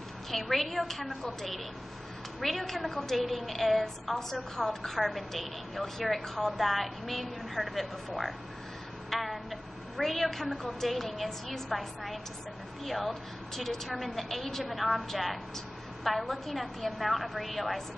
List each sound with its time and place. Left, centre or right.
0.3 s a woman's voice: centre